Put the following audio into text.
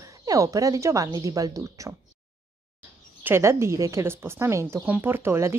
È opera di Giovanni di Balduccio. C'è da dire che lo spostamento comportò la